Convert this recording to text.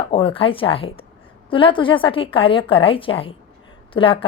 ओळखायच्या आहेत. तुला तुझ्यासाठी कार्य करायचे आहे. तुला.